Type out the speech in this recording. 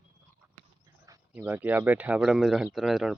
બાકી આ બેઠા આપણા મિત્રો ત્રણે ત્રણ.